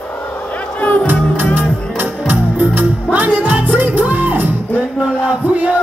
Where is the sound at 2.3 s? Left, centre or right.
Right.